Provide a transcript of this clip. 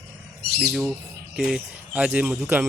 બીજું કે આ જે મધુકામિની.